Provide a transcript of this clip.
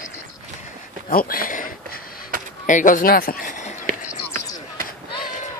Oh, here goes nothing.